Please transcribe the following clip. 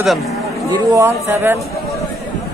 দেন। 017।